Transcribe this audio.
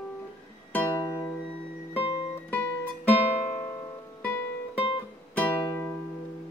(no speech)